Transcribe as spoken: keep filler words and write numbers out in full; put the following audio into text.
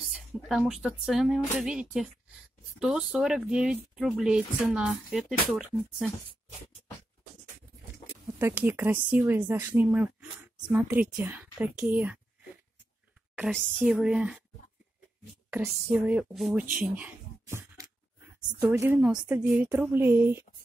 Потому что цены уже, видите, сто сорок девять рублей цена этой тортницы. Вот такие красивые зашли мы. Смотрите, такие красивые, красивые очень. сто девяносто девять рублей.